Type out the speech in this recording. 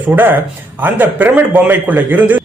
சுட அந்த பிரமிட் பொம்மைக்குள்ள இருந்து.